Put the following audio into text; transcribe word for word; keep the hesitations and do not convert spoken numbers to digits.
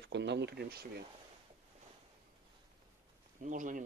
На внутреннем шве. Можно немного.